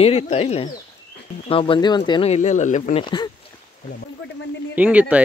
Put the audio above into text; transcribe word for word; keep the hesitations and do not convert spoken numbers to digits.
ನೀರಿತ್ತ ಇಲ್ಲೇ? ನಾವು ಬಂದೀವಂತೇನು ಇಲ್ಲೇ ಇಲ್ಲ ಅಲ್ಲೇ ಪುಣೆ. ಹಿಂಗಿತ್ತ.